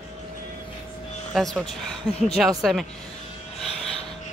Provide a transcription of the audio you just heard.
That's what Joe sent me.